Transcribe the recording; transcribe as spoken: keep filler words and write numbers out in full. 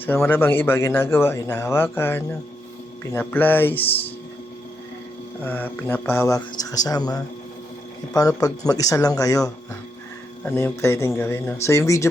So malamang iba ginagawa, hinahawakan, pinaplies, uh, pinapahawakan sa kasama. E paano pag mag-isa lang kayo? Ano yung pwedeng gawin? No? So yung video.